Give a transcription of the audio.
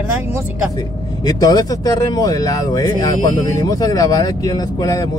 ¿Verdad? Y música. Sí. Y todo esto está remodelado, ¿eh? Sí. Cuando vinimos a grabar aquí en la Escuela de